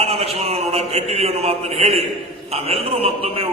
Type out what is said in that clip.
ಲಕ್ಷ್ಮಣ ನೋಡಕ್ ಗಟ್ಟಿದೀವಿ ಅನ್ನೋ ಮಾತನ್ನು ಹೇಳಿ ನಾವೆಲ್ಲರೂ ಮತ್ತೊಮ್ಮೆ.